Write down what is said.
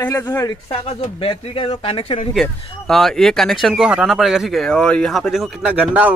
पहले जो है रिक्शा का जो बैटरी का जो कनेक्शन है, ठीक है, ये कनेक्शन को हटाना पड़ेगा, ठीक है। और यहाँ पे देखो कितना गंदा हो।